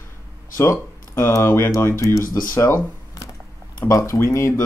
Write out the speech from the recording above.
So we are going to use the cell, but we need